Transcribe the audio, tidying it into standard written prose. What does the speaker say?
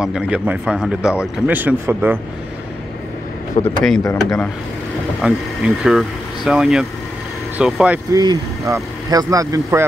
I'm gonna get my $500 commission for the pain that I'm gonna incur selling it. So 5.3 has not been prepped.